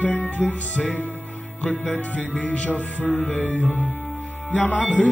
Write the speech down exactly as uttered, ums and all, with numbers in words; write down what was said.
Endlich sehen, gilt nicht für mich schon viele Jahre. Ja, man.